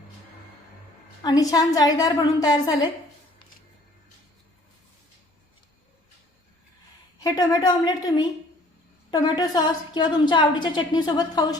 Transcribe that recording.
आणि छान जाळीदार बनून तयार झाले. हे टोमॅटो ऑमलेट तुम्ही टोमॅटो सॉस किंवा तुमच्या आवडीच्या चटणीसोबत खाऊ.